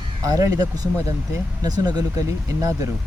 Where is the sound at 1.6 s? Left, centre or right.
Right.